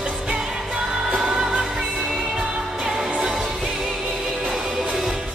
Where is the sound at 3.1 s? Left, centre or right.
Right.